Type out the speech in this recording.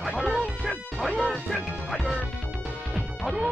Hadouken! Tiger! Tiger!